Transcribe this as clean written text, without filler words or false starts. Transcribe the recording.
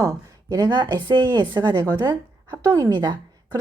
얘네가 SAS가 되거든. 합동입니다.